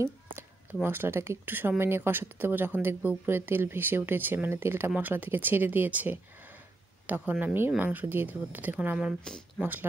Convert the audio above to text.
তো মশলাটাকে একটু সময় নিয়ে কষাতে দেবো। যখন দেখবো উপরে তেল ভেসে উঠেছে, মানে তেলটা মশলা থেকে ছেড়ে দিয়েছে, তখন আমি মাংস দিয়ে দেবো। তো দেখুন আমার মশলা।